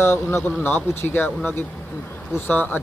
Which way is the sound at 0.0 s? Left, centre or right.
Left.